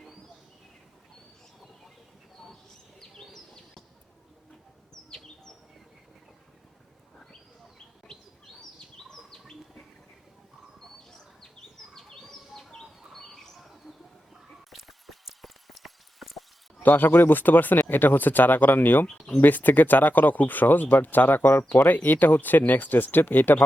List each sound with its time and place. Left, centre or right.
3.0 s bird: centre
11.9 s bird: centre
13.6 s bird: centre
14.5 s a sound: centre
16.8 s speech: left